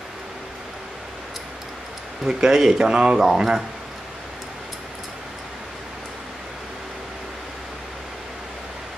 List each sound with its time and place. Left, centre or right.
2.2 s speech: centre